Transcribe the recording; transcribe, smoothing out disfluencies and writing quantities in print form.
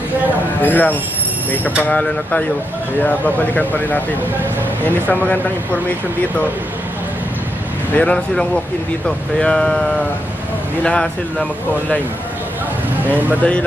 Yun lang, may kapangalan na tayo, kaya babalikan pa rin natin. And isang magandang information dito, meron na silang walk-in dito, kaya hindi na hassle na magpa-online. And madali.